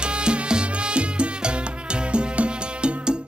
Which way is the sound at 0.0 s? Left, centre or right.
Right.